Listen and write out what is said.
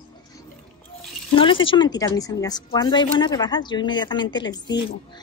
No les echo mentiras, mis amigas. Cuando hay buenas rebajas, yo inmediatamente les digo.